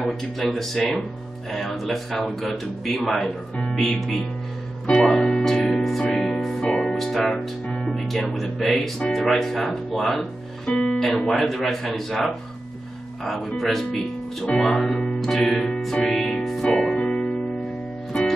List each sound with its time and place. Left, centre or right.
0.0 s speech: centre
5.0 s music: centre
6.9 s music: centre
7.7 s speech: centre
13.2 s speech: centre
15.2 s music: centre
16.6 s music: centre